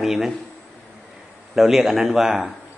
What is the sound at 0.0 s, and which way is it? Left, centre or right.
Speech, centre.